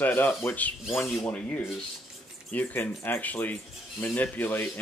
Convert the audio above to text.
Set up which one you want to use, you can actually manipulate.